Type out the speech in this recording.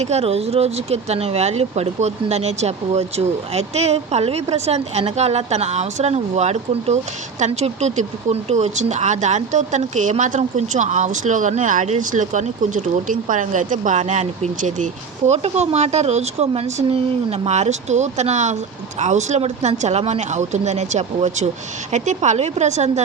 ఇక రోజు రోజుకి తన వాల్యూ పడిపోతుందనే చెప్పవచ్చు. అయితే పల్లవి ప్రశాంత్ వెనకాల తన అవసరాన్ని వాడుకుంటూ తన చుట్టూ తిప్పుకుంటూ వచ్చింది. ఆ దాంతో తనకు ఏమాత్రం కొంచెం హౌస్లో కానీ ఆడియన్స్లో కానీ కొంచెం రూటింగ్ పరంగా అయితే బాగానే అనిపించేది. పూటకో మాట రోజుకో మనిషిని మారుస్తూ తన హౌస్లో మటుకు తను చలామణి అవుతుందనే చెప్పవచ్చు. అయితే పల్లవి ప్రశాంత్.